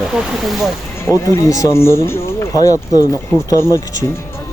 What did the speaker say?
O tür insanların hayatlarını kurtarmak için.